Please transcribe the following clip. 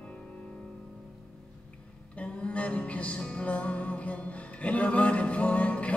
Den er det Casablanca, eller var det på en?